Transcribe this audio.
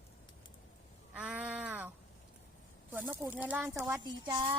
อ้าว สวนมะกรูดเงินล้านสวัสดีจ้า